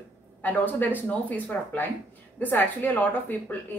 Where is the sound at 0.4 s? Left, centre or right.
Left.